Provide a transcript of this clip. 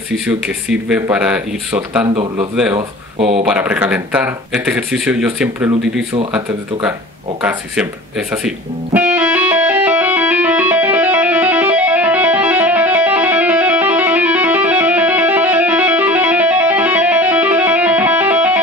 Ejercicio que sirve para ir soltando los dedos o para precalentar. Este ejercicio yo siempre lo utilizo antes de tocar, o casi siempre. Es así.